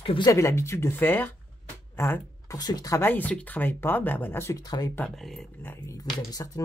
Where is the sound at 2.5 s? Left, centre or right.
Left.